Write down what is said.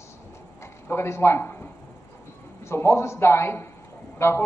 Look at this one. So Moses died. The